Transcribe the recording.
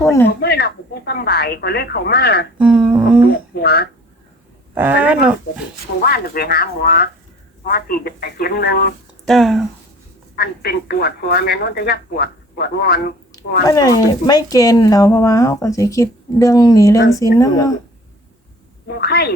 ทุนน่ะ ไม่เราก็สำบายก็เลยเข้ามา อืม ปวดหัว ป้าเนาะ หมู่บ้านไปหาหมอหมอฉีดยาเข็มหนึ่ง จ้า มันเป็นปวดหัวแม่นนจะยากปวดปวดงอนงอน บ่ได้ไม่เกณฑ์แล้วเพราะว่าเฮาก็สิคิดเรื่องหนี้เรื่องสินนำเนาะ บ่ไข้